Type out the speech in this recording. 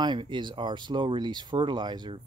Is our slow release fertilizer.